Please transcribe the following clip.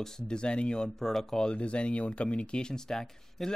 Designing your own protocol, designing your own communication stack. It'll